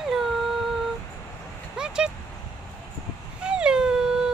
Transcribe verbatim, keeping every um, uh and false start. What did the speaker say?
Hello. Hello.